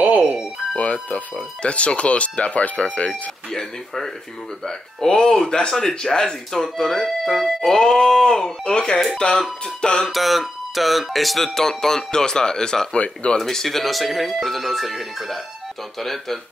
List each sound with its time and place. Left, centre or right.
0.2 s music: centre
1.1 s speech: left
3.5 s speech: centre
7.8 s speech: centre
9.8 s music: centre
10.0 s speech: centre; by 13.4 s left
13.4 s speech: centre